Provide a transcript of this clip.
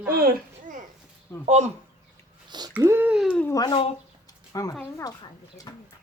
อม หัวโน มามา ใส่เผาขาวอยู่